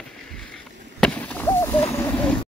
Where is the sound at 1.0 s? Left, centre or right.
Centre.